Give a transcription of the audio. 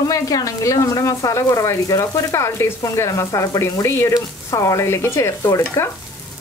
കുറുമയൊക്കെ ആണെങ്കിൽ നമ്മുടെ മസാല കുറവായിരിക്കുമല്ലോ, അപ്പോൾ ഒരു 1/4 ടീസ്പൂൺ ഗരം മസാലപ്പൊടിയും കൂടി ഈ ഒരു സവാളയിലേക്ക് ചേർത്ത് കൊടുക്കുക.